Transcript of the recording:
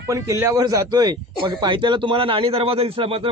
आपण किल्ल्यावर जातोय, मग पायथ्याला तुम्हाला नाणी दरवाजा दिसला, मात्र.